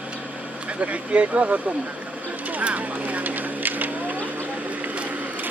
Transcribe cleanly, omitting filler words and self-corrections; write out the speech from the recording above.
ก็สิเจียตัวข้าวต้ม